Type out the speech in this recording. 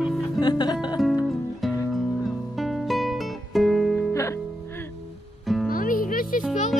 Mommy, he goes to stroller.